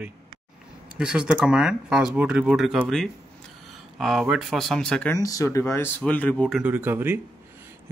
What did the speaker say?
This is the command, fastboot reboot recovery. Wait for some seconds, your device will reboot into recovery. You